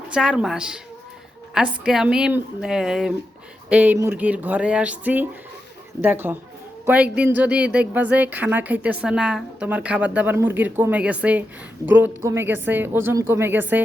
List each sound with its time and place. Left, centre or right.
0.1 s a woman's voice: centre